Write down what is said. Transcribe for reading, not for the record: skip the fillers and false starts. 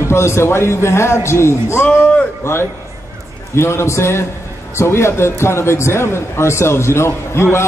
The brother said, why do you even have jeans? Right? You know what I'm saying? So we have to kind of examine ourselves, you know? You out.